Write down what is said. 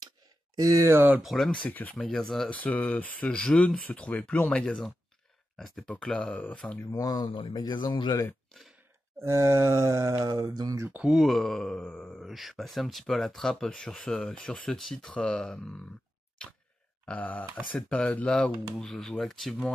Et le problème, c'est que ce jeu ne se trouvait plus en magasin à cette époque-là, enfin du moins dans les magasins où j'allais. Donc du coup, je suis passé un petit peu à la trappe sur ce titre à cette période-là où je jouais activement.